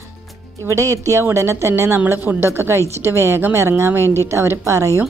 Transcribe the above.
ഇവിടെ എത്തിയ ഉടനെ തന്നെ നമ്മൾ ഫുഡൊക്കെ കഴിച്ചിട്ട് വേഗം ഇറങ്ങാൻ വേണ്ടിയിട്ട് അവർ പറയും.